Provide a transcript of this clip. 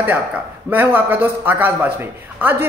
है आपका। मैं हूं आपका दोस्त आकाश वाजपेयी। आज जो